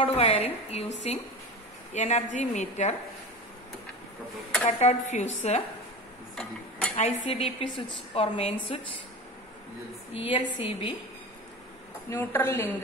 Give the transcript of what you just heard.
Wiring using energy meter, cutout fuse, ICDP switch or main switch, ELCB, neutral link.